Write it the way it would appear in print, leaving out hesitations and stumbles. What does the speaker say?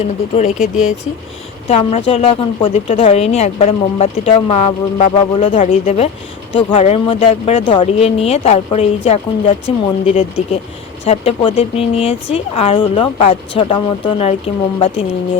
দুটো রেখে দিয়েছি। তো আমরা চলো এখন প্রদীপটা ধরিয়ে নিই, একবারে মোমবাতিটাও মা বাবা বলে ধরিয়ে দেবে। তো ঘরের মধ্যে একবারে ধরিয়ে নিয়ে তারপরে এই যে এখন যাচ্ছি মন্দিরের দিকে। 4টে প্রদীপ নিয়ে নিয়েছি, আর হলো 5-6টা মতন আর কি মোমবাতি নিয়ে নিয়েছি।